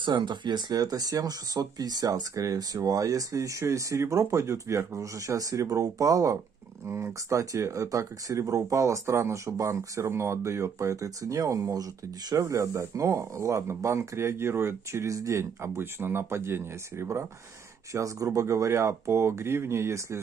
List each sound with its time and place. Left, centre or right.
0.0 s speech: right
12.4 s speech: right
17.9 s speech: right